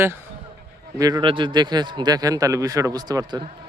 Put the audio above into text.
ভিডিওটা যদি দেখেন তাহলে বিষয়টা বুঝতে পারতেন।